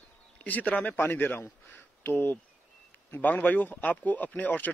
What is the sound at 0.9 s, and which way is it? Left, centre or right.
A man's voice, left.